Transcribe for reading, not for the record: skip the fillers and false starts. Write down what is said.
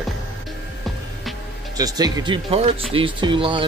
Just take your two parts, these two line